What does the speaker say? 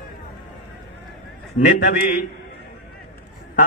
ᱱᱤᱛ ᱫᱷᱟᱹᱵᱤᱡ᱾